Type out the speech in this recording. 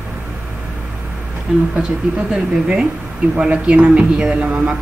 En los cachetitos del bebé, igual aquí en la mejilla de la mamá.